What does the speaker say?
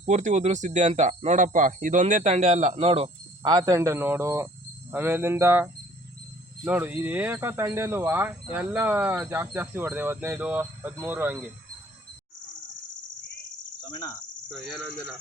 ಪೂರ್ತಿ ಉದುರಿಸ್ತಿದ್ದೆ ಅಂತ. ನೋಡಪ್ಪ, ಇದೊಂದೇ ತಂಡೆ ಅಲ್ಲ, ನೋಡು ಆ ತಂಡೆ ನೋಡು, ಆಮೇಲಿಂದ ನೋಡು ಈ ಏಕ ತಂಡೆಲುವ ಎಲ್ಲ ಜಾಸ್ತಿ ಜಾಸ್ತಿ ಹೊಡೆದೆ, 15 13 ಹಂಗೆ. ಸ್ವಾಮಿಣ್ಣ. ಏನಂದಿಲ್ಲ.